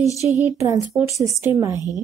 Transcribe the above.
ही transport system आहे.